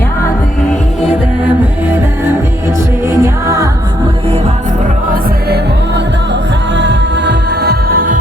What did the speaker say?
Ідем, ідем, відчиня, ми вас просимо до хати.